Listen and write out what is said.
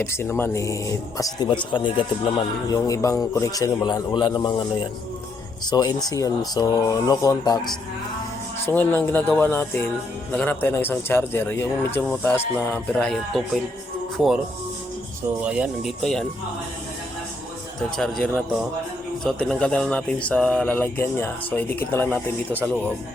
FC naman eh, positive at saka negative naman. Yung ibang connection wala namang ano yan. So NC yun, so no contacts. So ngayon ang ginagawa natin, naghanap tayo ng isang charger, yung medyo mataas na amperahe, yung 2.4. So ayan, nandito yan. Ito charger na to. So tinanggal na lang natin sa lalagyan niya. So idikit na lang natin dito sa loob.